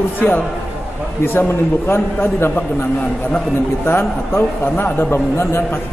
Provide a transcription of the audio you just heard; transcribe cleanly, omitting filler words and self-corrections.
Krusial bisa menimbulkan tadi dampak genangan karena penyempitan atau karena ada bangunan dan.